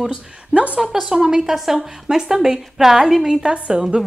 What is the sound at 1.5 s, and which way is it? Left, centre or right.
Speech, centre.